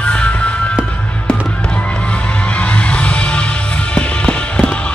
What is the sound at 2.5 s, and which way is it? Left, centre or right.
Music, left.